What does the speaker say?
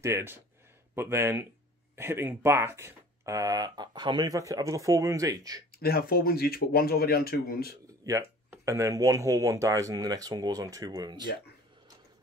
Did. But then hitting back, how many have I got 4 wounds each? They have 4 wounds each, but one's already on 2 wounds. Yeah, and then one whole one dies and the next one goes on 2 wounds. Yeah.